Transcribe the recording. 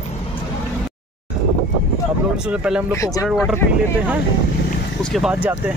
हम लोगों ने सोचा पहले हम लोग coconut water P लेते हैं, उसके बाद जाते हैं।